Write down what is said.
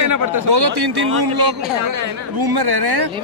दो दो तीन तीन रूम लोग रूम में रह रहे हैं।